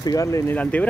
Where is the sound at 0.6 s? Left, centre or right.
Left.